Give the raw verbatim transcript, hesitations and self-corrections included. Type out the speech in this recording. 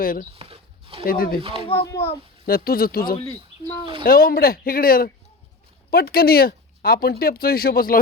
हे दीदी, नाही, तुझं तुझं. ए ओंबड्या, इकडे ये रे. पटकन ये, आपण टेपचा हिशोबच लावू.